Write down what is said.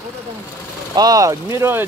मेरो।